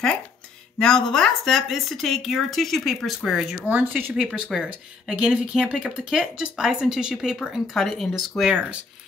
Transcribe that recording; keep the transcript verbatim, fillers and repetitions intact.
Okay. Now the last step is to take your tissue paper squares, your orange tissue paper squares. Again, if you can't pick up the kit, just buy some tissue paper and cut it into squares.